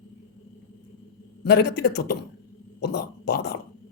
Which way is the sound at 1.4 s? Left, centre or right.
Left.